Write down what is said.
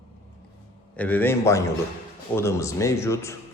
Ebeveyn banyolu odamız mevcut.